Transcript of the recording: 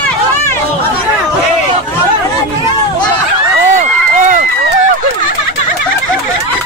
Oh.